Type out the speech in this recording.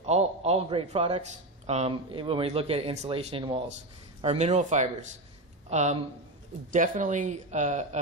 All great products when we look at insulation in walls. Our mineral fibers, definitely.